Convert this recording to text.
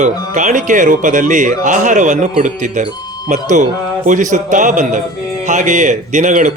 ಕಾಣಿಕೆಯ ರೂಪದಲ್ಲಿ ಆಹಾರವನ್ನು ಕೊಡುತ್ತಿದ್ದರು ಮತ್ತು ಪೂಜಿಸುತ್ತಾ ಬಂದರು. ಹಾಗೆಯೇ ದಿನಗಳು.